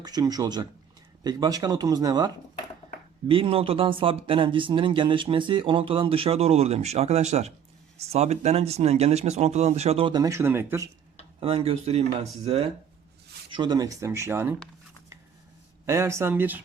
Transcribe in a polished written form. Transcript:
Küçülmüş olacak. Peki başka notumuz ne var? Bir noktadan sabitlenen cisimlerin genleşmesi o noktadan dışarı doğru olur demiş. Arkadaşlar, sabitlenen cisimlerin genleşmesi o noktadan dışarı doğru demek şu demektir. Hemen göstereyim ben size. Şunu demek istemiş yani. Eğer sen bir